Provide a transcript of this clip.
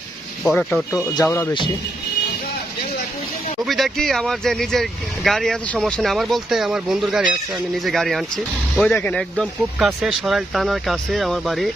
বড়টা একটু জাউরা বেশি। সুবিধা কি, আমার যে নিজের গাড়ি আছে সমস্যা নেই, আমার বলতে আমার বন্ধুর গাড়ি আছে, আমি নিজে গাড়ি আনছি। ওই দেখেন একদম খুব কাছে, সরাইল থানার কাছে আমার বাড়ি।